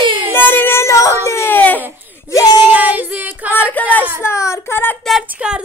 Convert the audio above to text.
Larry ve Lawrie. Larry geldi. Karakter. Arkadaşlar, karakter çıkardı.